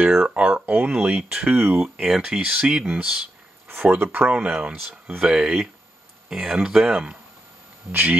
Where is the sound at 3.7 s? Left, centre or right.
Right.